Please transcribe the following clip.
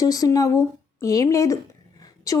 చూస్తున్నావు? ఏం లేదు.